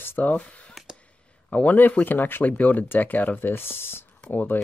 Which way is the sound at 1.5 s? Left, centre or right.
Left.